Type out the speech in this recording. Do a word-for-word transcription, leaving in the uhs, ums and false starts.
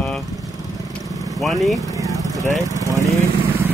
Uh, Wani today, Wani.